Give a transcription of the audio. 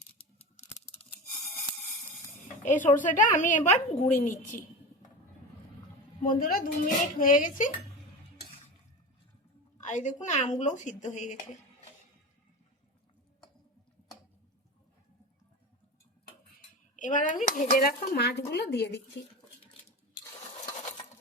এই সর্ষেটা আমি এবার গুঁড়ে নিচ্ছি। বন্ধুরা, 2 মিনিট হয়ে গেছে। আর এই দেখুন, আমগুলোও সিদ্ধ হয়ে গেছে। এবার আমি ভেজে রাখা মাছগুলো দিয়ে দিচ্ছি।